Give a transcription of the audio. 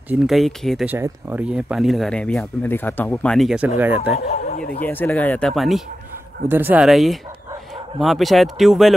जिनका ये खेत है शायद, और ये पानी लगा रहे हैं अभी यहाँ पे। मैं दिखाता हूँ आपको पानी कैसे लगाया जाता है। ये देखिए ऐसे लगाया जाता है पानी, उधर से आ रहा है ये, वहाँ पे शायद ट्यूबवेल।